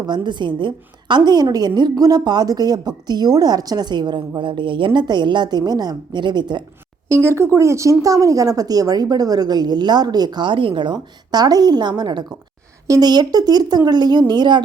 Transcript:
வந்து சேர்ந்து அங்கே என்னுடைய நிர்குண பாதுகையை பக்தியோடு அர்ச்சனை செய்வவங்களுடைய எண்ணத்தை எல்லாத்தையுமே நான் நிறைவேற்றுவேன். இங்கே இருக்கக்கூடிய சிந்தாமணி கணபதியை வழிபடுபவர்கள் எல்லாருடைய காரியங்களும் தடையில்லாமல் நடக்கும். இந்த 8 தீர்த்தங்கள்லையும் நீராடுற.